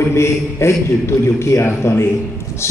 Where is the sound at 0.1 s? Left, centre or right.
Left.